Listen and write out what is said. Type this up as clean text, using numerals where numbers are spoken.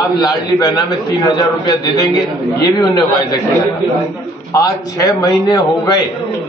लाडली बहना में 3000 रुपया दे देंगे, ये भी उन्होंने वायदा किया था। आज 6 महीने हो गए।